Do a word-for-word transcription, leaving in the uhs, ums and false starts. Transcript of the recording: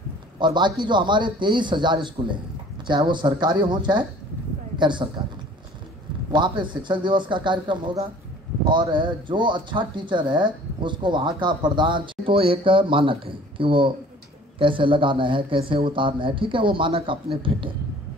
और बाकी जो हमारे तेईस हज़ार स्कूलें हैं, चाहे वो सरकारी हों चाहे गैर सरकारी, वहाँ पे शिक्षक दिवस का कार्यक्रम होगा। और जो अच्छा टीचर है उसको वहाँ का प्रधान तो एक मानक है कि वो कैसे लगाना है, कैसे उतारना है, ठीक है, वो मानक अपने फिट है।